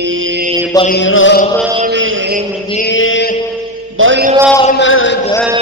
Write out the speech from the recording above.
Bayram elimdi, bayram.